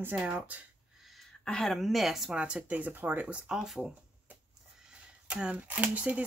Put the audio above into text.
Out. I had a mess when I took these apart. It was awful. And you see these